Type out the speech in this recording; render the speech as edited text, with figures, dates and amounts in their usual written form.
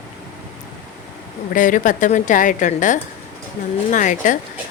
ഇവിടെ ഒരു 10 മിനിറ്റ് ആയിട്ടുണ്ട്. നന്നായിട്ട്.